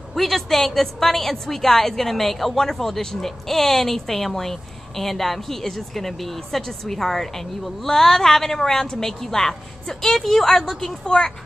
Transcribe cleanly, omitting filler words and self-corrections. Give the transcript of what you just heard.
We just think this funny and sweet guy is going to make a wonderful addition to any family, and he is just going to be such a sweetheart, and you will love having him around to make you laugh. So if you are looking for